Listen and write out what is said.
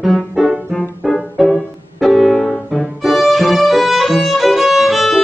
(no speech)